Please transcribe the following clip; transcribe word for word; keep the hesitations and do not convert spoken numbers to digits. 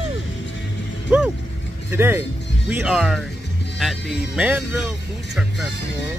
Woo! Today, we are at the Manville Food Truck Festival.